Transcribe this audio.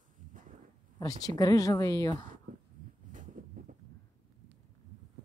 Расчегрыжила ее.